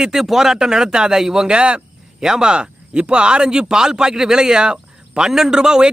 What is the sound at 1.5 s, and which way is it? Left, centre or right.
Speech, right.